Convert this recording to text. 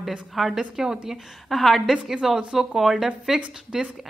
Disk. Hard disk क्या होती है? Hard disk is also called a fixed disk.